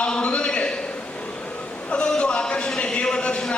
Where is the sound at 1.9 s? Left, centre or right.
Centre.